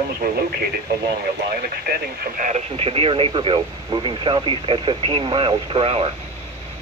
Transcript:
Were located along a line extending from Addison to near Naperville, moving southeast at 15 miles per hour.